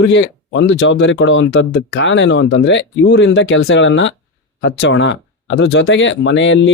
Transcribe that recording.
ಇವರಿಗೆ ಒಂದು ಜವಾಬ್ದಾರಿ ಕೊಡುವಂಥದ್ದು ಕಾರಣ ಏನು ಅಂತಂದರೆ, ಇವರಿಂದ ಕೆಲಸಗಳನ್ನು ಹಚ್ಚೋಣ, ಅದ್ರ ಜೊತೆಗೆ ಮನೆಯಲ್ಲಿ.